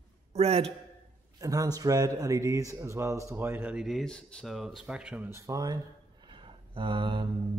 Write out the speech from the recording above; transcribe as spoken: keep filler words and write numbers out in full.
Red, enhanced red L E Ds as well as the white L E Ds, so spectrum is fine. Um,